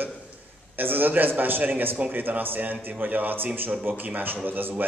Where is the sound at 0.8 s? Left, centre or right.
Right.